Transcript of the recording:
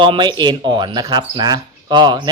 ก็ไม่เอ็นอ่อนนะครับนะก็แนะ